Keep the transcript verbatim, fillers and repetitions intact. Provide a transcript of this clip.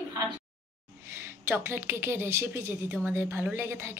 Chocolate কেকের recipe যদি তোমাদের ভালো লেগে থাকে।